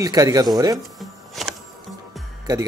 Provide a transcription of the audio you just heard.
Il caricatore.